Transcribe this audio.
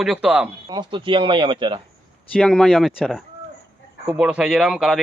উপযুক্ত আম, সমস্ত চিয়াংমাই আমের চারা। চিয়াংমাই আমের চারা। খুব বড় সাইজের আম, কালার।